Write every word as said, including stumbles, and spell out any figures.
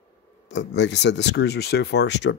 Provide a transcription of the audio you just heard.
Like I said, the screws were so far stripped.